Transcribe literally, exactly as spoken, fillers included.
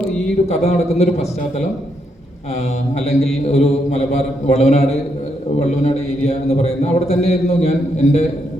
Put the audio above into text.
ഈ ഒരു കഥ നടക്കുന്നൊരു പശ്ചാത്തലം, ആ, അല്ലെങ്കിൽ ഒരു മലബാർ വള്ളുവനാട് വള്ളുവനാട് ഏരിയ എന്ന് പറയുന്ന അവിടെ തന്നെയായിരുന്നു ഞാൻ എന്റെ.